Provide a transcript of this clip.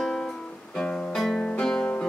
(no speech)